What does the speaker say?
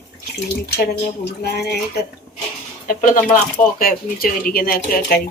ചീനിക്കിഴങ്ങ് പുഴുങ്ങാനായിട്ട് എപ്പോഴും നമ്മൾ അപ്പമൊക്കെ മിച്ചം ഇരിക്കുന്നതൊക്കെ.